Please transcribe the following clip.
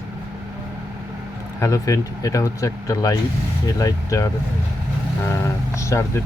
Hello friend, এটা হচ্ছে একটা লাইট। এই লাইটটার চার্জের।